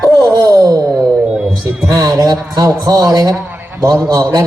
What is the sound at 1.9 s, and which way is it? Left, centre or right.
Speech, right.